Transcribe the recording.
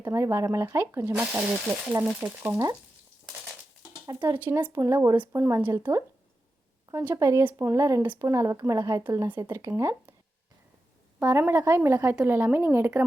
ஏற்ற மாதிரி வரமிளகாய், கொஞ்சமாக கருவேப்பிலை எல்லாமே சேர்த்துக்கோங்க. அடுத்து ஒரு சின்ன ஸ்பூனில் ஒரு ஸ்பூன் மஞ்சள் தூள், கொஞ்சம் பெரிய ஸ்பூனில் 2 ஸ்பூன் அளவுக்கு மிளகாய் தூள் நான் சேர்த்துருக்கேங்க. வரமிளகாய் மிளகாய் தூள் எல்லாமே நீங்கள் எடுக்கிற